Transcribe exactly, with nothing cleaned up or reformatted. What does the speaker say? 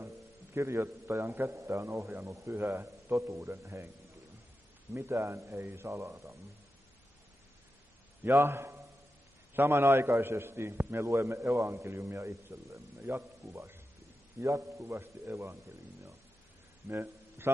Kirjoittajan kättä on ohjannut pyhä totuuden henki. Mitään ei salata. Ja samanaikaisesti me luemme evankeliumia itsellemme jatkuvasti, jatkuvasti evankeliumia. Me